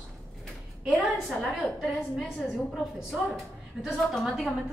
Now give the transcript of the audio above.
Era el salario de 3 meses de un profesor. Entonces automáticamente